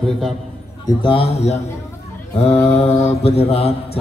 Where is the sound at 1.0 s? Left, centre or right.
Left.